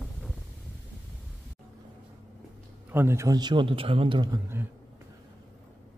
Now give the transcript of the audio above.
안에 전시관도 잘 만들어놨네.